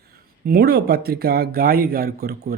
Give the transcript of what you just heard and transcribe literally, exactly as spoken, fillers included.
మూడవ పత్రిక గాయి గారి కొరకు.